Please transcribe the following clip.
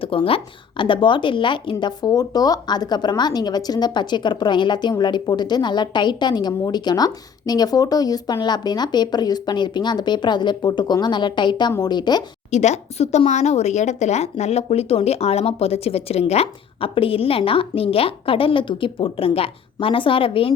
எடுத்துக்கோங்க. அந்த பாட்டிலில் இந்த ஃபோட்டோ, அதுக்கப்புறமா நீங்கள் வச்சுருந்த பச்சை கற்பூரம் எல்லாத்தையும் உள்ளாடி போட்டுட்டு நல்லா டைட்டாக நீங்கள் மூடிக்கணும். நீங்கள் ஃபோட்டோ யூஸ் பண்ணல அப்படின்னா பேப்பர் யூஸ் பண்ணியிருப்பீங்க, அந்த பேப்பரை அதில் போட்டுக்கோங்க. நல்லா டைட்டாக மூடிட்டு இதை சுத்தமான ஒரு இடத்துல நல்லா குழி தோண்டி ஆழமாக புதைச்சி வச்சுருங்க. அப்படி இல்லைன்னா நீங்கள் கடலில் தூக்கி போட்டுருங்க. மனசார வேண்டி.